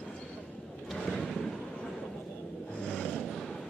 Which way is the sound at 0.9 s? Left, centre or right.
Centre.